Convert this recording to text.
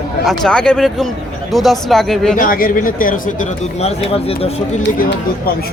আচ্ছা, আগের বিয়ে এরকম দুধ আসলো আগের বিয়ে? এটা আগের বিনে 13-14টা দুধ মারছে, এবার যে দর্শকের লিগে এবার দুধ পাবে।